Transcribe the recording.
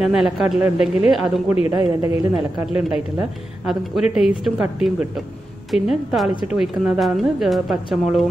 നിലക്കടല ഉണ്ടെങ്കിൽ അതും കൂടി ഇടാം. ഇതെന്റെ കയ്യിൽ നിലക്കടല ഉണ്ടായിട്ടില്ല, അതും ഒരു ടേസ്റ്റും കട്ടിയും കിട്ടും. പിന്നെ താളിച്ചിട്ട് ഒഴിക്കുന്നതാണ് പച്ചമുളകും.